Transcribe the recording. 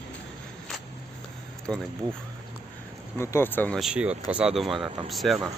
Хто не був. Ну то це вночі, от позаду мене там Сена.